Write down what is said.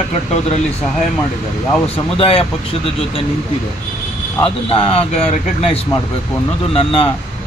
ಕಟ್ಟೋದ್ರಲ್ಲಿ ಸಹಾಯ ಮಾಡಿದ್ದಾರೆ, ಯಾವ ಸಮುದಾಯ ಪಕ್ಷದ ಜೊತೆ ನಿಂತಿದೆ, ಅದನ್ನು ರೆಕಗ್ನೈಸ್ ಮಾಡಬೇಕು ಅನ್ನೋದು ನನ್ನ.